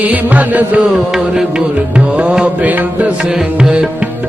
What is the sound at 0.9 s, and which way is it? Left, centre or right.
Music, centre.